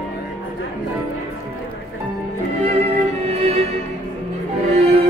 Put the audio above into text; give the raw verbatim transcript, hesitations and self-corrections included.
(no speech)